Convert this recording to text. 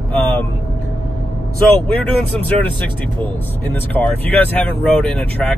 So we were doing some 0 to 60 pulls in this car. If you guys haven't rode in a track